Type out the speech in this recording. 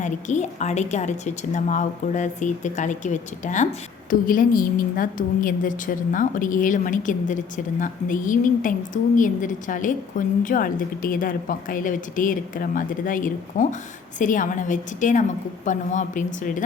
நறுக்கி அடைக்க அரைச்சி வச்சுருந்த மாவு கூட சேர்த்து கலக்கி வச்சுட்டேன். துகிலன் ஈவினிங் தான் தூங்கி எந்திரிச்சிருந்தான். ஒரு 7 மணிக்கு எந்திரிச்சிருந்தான். இந்த ஈவினிங் டைம் தூங்கி எந்திரிச்சாலே கொஞ்சம் அழுதுகிட்டே தான் இருப்பான். கையில் வச்சுட்டே இருக்கிற மாதிரி தான் இருக்கும். சரி, அவனை வச்சுட்டே நம்ம குக் பண்ணுவோம் அப்படின்னு சொல்லிட்டு.